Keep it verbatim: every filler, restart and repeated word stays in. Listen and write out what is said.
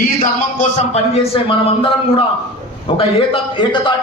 ఈ ధర్మం కోసం పనిచేసే మనమందరం కూడా ఒక ఏక ఏకతాటి.